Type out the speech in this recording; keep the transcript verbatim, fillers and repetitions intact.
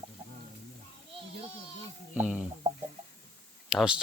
Hmm. Tapos.